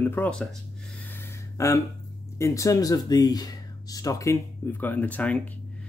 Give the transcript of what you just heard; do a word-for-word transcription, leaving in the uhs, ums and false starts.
The process. Um, in terms of the stocking we've got in the tank,